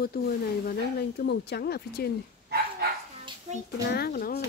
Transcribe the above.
Tua này và nó lên cái màu trắng ở phía trên này. Cái lá của nó là.